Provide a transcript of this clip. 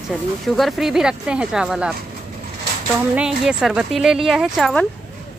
चलिए, sugar free भी रखते हैं चावल आप। तो हमने ये सरबती ले लिया है चावल।